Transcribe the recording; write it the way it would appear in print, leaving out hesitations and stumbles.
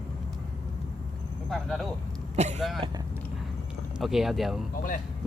โอเคครับเดี๋ยว เอาไปเลย